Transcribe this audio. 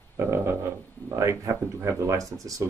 I happen to have the licenses, so.